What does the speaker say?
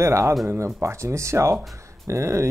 Né, na parte inicial, né?